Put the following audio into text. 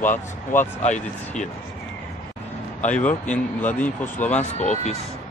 About what I did here. I work in Mladiinfo Slovensko office.